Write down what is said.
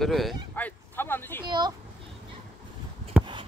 대로 해. 아니, 답은 안 되지. 할게요.